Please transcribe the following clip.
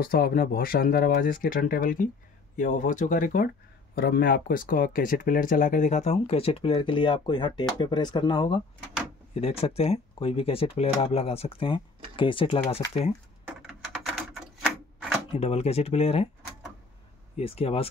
दोस्तों आपने बहुत शानदार आवाज़ है इसकी टर्न टेबल की। ये ऑफ हो चुका रिकॉर्ड। और अब मैं आपको इसको कैसेट प्लेयर चला कर दिखाता हूँ। कैसेट प्लेयर के लिए आपको यहाँ टेप पे प्रेस करना होगा। ये देख सकते हैं, कोई भी कैसेट प्लेयर आप लगा सकते हैं, कैसेट लगा सकते हैं। ये double cassette player है। ये इसकी आवाज़।